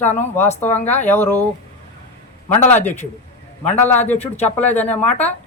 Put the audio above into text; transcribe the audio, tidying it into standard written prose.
వాస్తవంగా ఎవరు? మండలాధ్యక్షుడు చెప్పలేదనే మాట.